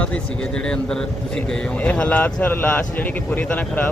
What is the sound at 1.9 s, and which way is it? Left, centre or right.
Speech, centre.